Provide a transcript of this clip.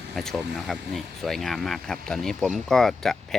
มาชมนะครับ นี่สวยงามมากครับ ตอนนี้ผมก็จะแพ